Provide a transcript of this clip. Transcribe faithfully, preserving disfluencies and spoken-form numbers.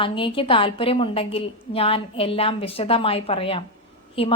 അങ്ങേക്ക് താൽപ്പര്യമുണ്ടെങ്കിൽ ഞാൻ എല്ലാം വിശദമായി പറയാം. ഹിമ.